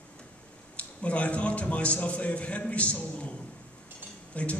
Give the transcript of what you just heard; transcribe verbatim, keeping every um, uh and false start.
But I thought to myself, they have had me so long. They took